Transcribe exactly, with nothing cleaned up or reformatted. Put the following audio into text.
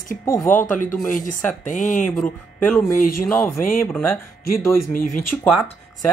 Que por volta ali do mês de setembro, pelo mês de novembro, né, de dois mil e vinte e quatro, certo?